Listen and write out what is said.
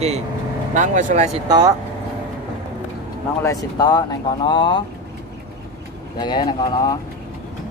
Iki nang wis oleh sitok. Nang oleh sitok nang kono. Ya kae nang kono.